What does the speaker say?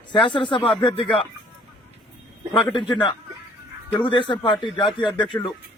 శాసనసభ అభ్యర్థిగా ప్రకటించిన తెలుగుదేశం పార్టీ జాతీయ అధ్యక్షులు.